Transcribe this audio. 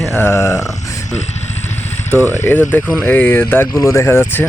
তো এদের দেখুন এই দাগগুলো দেখা যাচ্ছে।